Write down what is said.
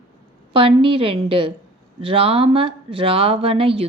12. Rama Ravana.